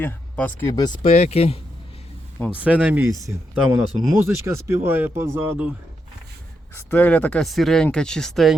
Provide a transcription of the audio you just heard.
Паски безпеки. Вон, все на місці. Там у нас вон музичка співає позаду. Стеля така сіренька, чистенька.